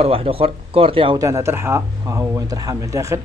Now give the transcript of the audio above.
واحد آخر corps تاعو تانا ترحى، ها هو وين ترحى من الداخل.